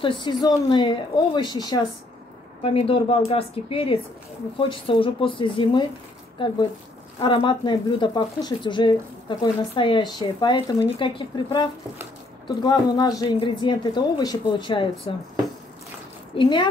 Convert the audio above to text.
Сезонные овощи сейчас, помидор, болгарский перец, хочется уже после зимы как бы ароматное блюдо покушать, уже такое настоящее. Поэтому никаких приправ. Тут главное у нас же ингредиенты — это овощи получаются. И мясо.